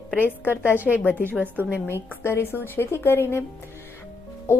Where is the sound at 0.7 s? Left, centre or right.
Right.